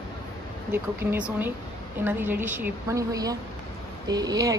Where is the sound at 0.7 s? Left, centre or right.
Centre.